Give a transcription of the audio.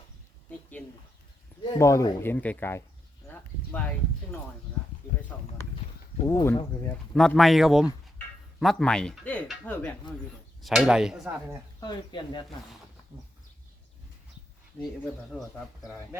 นี่กิน บ่ดูเห็นไกล ละใบจักหน่อยพุ่นละที่ไปส่องก่อน ๆอู้น็อตใหม่ครับผมน็อตใหม่ เด้เพิ่มแบ่งเฮาอยู่เด้ ใช้ไร เอาศาสตร์เนี่ย เพิ่มเปลี่ยนแบตใหม่ นี่เป็นโทรศัพท์ก็ได้